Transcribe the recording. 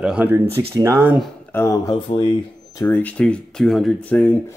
At 169, hopefully to reach 200 soon.